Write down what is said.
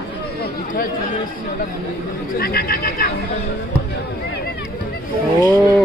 কোথায় চলে এসেছে? ও।